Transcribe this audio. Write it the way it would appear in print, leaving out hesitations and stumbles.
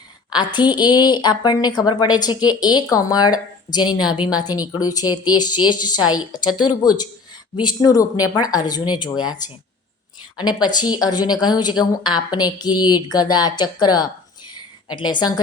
આથી એ આપણને ખબર પડે છે કે એ કમળ જેની નાભીમાંથી નીકળ્યું છે તે શેષશાયી ચતુર્ભુજ વિષ્ણુ રૂપને પણ અર્જુને જોયા છે. અને પછી અર્જુને કહ્યું છે કે હું આપને કિરીટ, ગદા, ચક્ર એટલે શંખ.